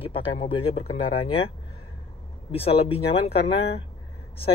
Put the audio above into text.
Pakai mobilnya, berkendaranya bisa lebih nyaman karena saya.